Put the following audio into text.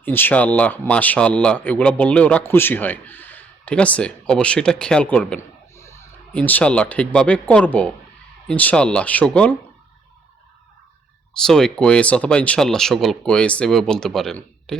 ইনশাআল্লাহ, মাশাআল্লাহ এগুলো বললে ওরা খুশি হয়, ঠিক আছে? অবশ্যই এটা খেয়াল করবেন। ইনশাআল্লাহ ঠিকভাবে করব, ইনশাআল্লাহ সগল সো কোয়েস অথবা ইনশাআল্লাহ সগল কোয়েস এভাবে বলতে পারেন, ঠিক।